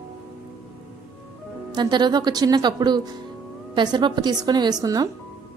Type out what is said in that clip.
దాని తర్వాత ఒక చిన్న కప్పుడు పెసరపప్పు తీసుకొని వేసుకుందాం.